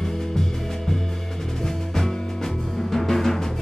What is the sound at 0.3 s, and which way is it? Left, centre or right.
Music, centre.